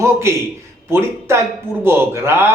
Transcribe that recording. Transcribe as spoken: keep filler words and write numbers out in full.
মোহকে পরিত্যাগপূর্বক রাগ।